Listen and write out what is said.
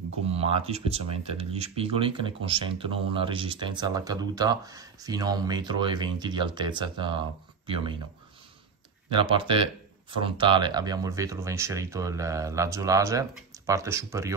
Gommati, specialmente negli spigoli, che ne consentono una resistenza alla caduta fino a 1,20 m di altezza più o meno. Nella parte frontale abbiamo il vetro dove è inserito il raggio laser, parte superiore.